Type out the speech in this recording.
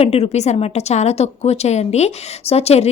20 rupees అనమాట. చాలా తక్కువ వచ్చాయండి. సో ఆ చెర్రీ.